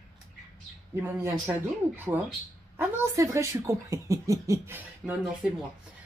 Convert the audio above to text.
Ils m'ont mis un cadeau ou quoi? Ah non, c'est vrai, je suis con. Non, non, c'est moi.